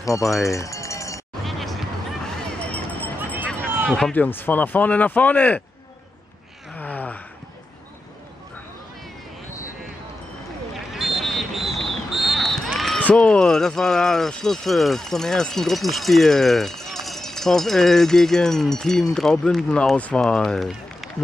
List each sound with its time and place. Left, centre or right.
0.0 s speech: left
0.5 s run: left
1.4 s music: centre
2.6 s a sound: left
3.6 s run: right
4.1 s speech: left
6.7 s gasp: left
10.9 s a sound: centre
13.0 s speech: centre